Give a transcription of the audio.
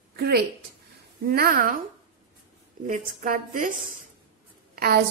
Great. Now let's cut this as